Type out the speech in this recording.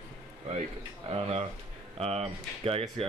Like, I don't know. I guess.